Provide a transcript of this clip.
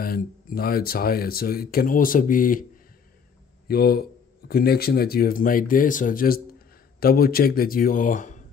And now it's higher. So it can also be your connection that you have made there. So just double check that you are